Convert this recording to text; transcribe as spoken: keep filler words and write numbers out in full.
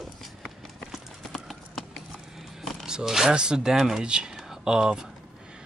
So that's the damage of.